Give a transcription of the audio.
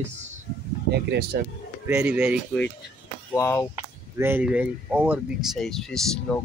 Decoration very very good. Wow, very very over big size fish. Look.